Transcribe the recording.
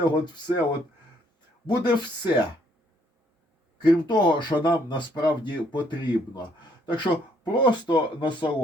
От все, от буде все. Крім того, що нам насправді потрібно. Так що просто насолоджуйтесь.